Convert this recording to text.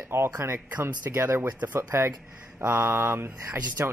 It all kind of comes together with the footpeg. I just don't